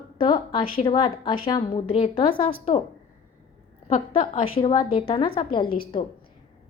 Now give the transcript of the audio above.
फक्त आशीर्वाद अशा मुद्रेतच असतो, फक्त आशीर्वाद देतानाच आपल्याला दिसतो.